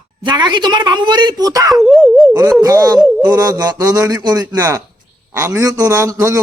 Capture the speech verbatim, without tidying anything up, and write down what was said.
জায়গা কি তোমার মামু বাড়ির পোতা? ওরে থাম, তোরা যতদারি করিস না, আমিও তো রাম।